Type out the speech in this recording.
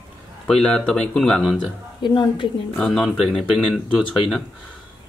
पहिला तपाईँ कुन हाल्नुहुन्छ? यो non pregnant. Non pregnant, pregnant जो छैन।